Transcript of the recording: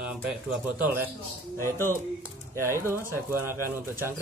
Sampai 2 botol ya. Nah itu ya, itu saya gunakan untuk jangkrik.